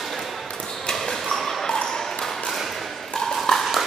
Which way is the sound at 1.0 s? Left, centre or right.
Centre.